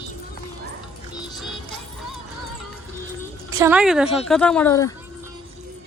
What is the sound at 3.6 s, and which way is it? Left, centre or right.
Speech, centre.